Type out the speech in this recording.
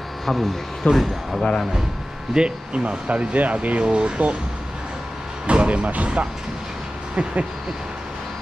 多分ね、一人じゃ上がらない。で、今2人で上げようと言われました。